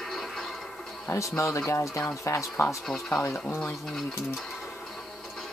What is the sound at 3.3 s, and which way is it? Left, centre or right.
Speech, left.